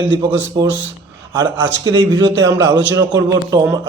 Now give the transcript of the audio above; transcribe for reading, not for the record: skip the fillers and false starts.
Dipak sports. আর আজকের এই ভিডিওতে আমরা আলোচনা করব টম।